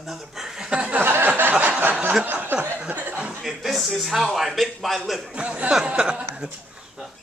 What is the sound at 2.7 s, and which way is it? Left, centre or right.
Chuckle, right.